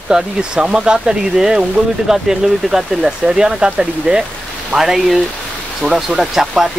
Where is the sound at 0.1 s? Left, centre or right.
Centre.